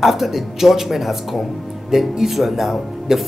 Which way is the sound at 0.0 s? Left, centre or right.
Centre.